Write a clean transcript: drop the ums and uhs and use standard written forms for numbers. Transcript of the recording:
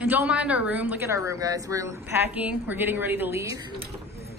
And don't mind our room. Look at our room, guys. We're packing. We're getting ready to leave.